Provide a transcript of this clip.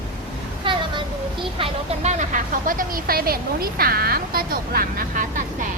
ค่ะเรามาดูที่ท้ายรถกันบ้างนะคะ เขาก็จะมีไฟเบรกดวงที่ 3 กระจกหลังนะคะ ตัดแส